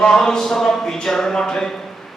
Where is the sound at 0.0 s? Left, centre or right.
Centre.